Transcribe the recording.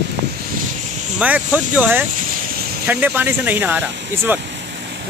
मैं खुद जो है ठंडे पानी से नहीं नहा रहा इस वक्त।